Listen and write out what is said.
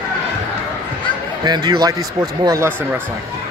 And do you like these sports more or less than wrestling?